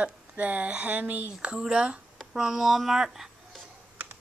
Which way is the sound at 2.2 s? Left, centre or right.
Centre.